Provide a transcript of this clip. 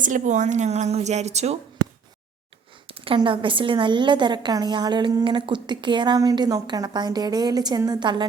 ബസ്സിൽ പോകാമെന്ന് ഞങ്ങളങ്ങ് വിചാരിച്ചു. കണ്ടോ, ബസ്സിൽ നല്ല തിരക്കാണ്. ഈ ആളുകളിങ്ങനെ കുത്തി കയറാൻ വേണ്ടി നോക്കുകയാണ്. അപ്പോൾ അതിന്റെ ഇടയിൽ ചെന്ന് തള്ളേണ്ട.